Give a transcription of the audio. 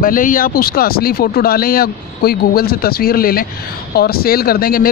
भले ही आप उसका असली फ़ोटो डालें या कोई गूगल से तस्वीर ले लें और सेल कर देंगे।